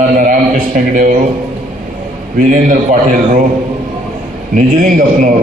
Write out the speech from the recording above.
ರಾಮಕೃಷ್ಣ ಹೆಗಡೆಯವರು, ವೀರೇಂದ್ರ ಪಾಟೀಲರು, ನಿಜಲಿಂಗಪ್ಪನವರು.